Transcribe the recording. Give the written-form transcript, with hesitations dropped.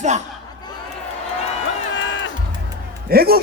애국.